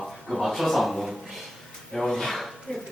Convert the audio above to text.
그 맞춰서 한번 해보자.